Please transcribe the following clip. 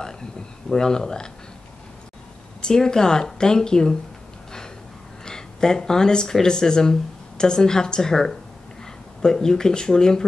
We all know that. Dear God, thank you that honest criticism doesn't have to hurt, but you can truly improve.